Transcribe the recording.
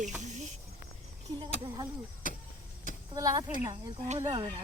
কি লাগাতে হয় আলু? তোকে লাগাতে হয় না, এরকম হলে হবে না।